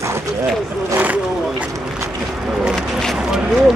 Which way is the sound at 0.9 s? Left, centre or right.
Centre.